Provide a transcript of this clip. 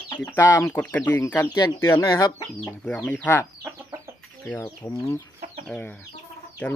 ติดตามกดกระดิ่งการแจ้งเตือนด้วยครับเพื่อไม่พลาด เพื่อผม จะ